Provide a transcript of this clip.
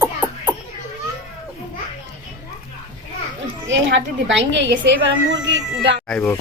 এই হাতি দিয়ে ভাঙ্গে গেছে। এবার মুরগি। আইব।